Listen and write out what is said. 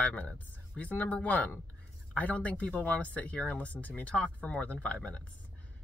5 minutes. Reason number one, I don't think people want to sit here and listen to me talk for more than 5 minutes.